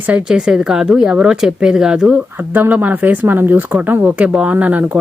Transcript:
Decide చేసేది కాదు, ఎవరో చెప్పేది కాదు. అద్దంలో మన ఫేస్ మనం చూసుకోవటం, ఓకే బాగున్నాను అనుకో.